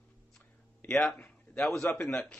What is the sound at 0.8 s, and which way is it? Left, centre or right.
Speech, centre.